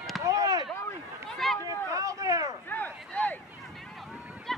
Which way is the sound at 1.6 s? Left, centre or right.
Right.